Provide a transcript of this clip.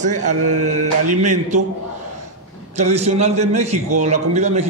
Al alimento tradicional de México, la comida mexicana.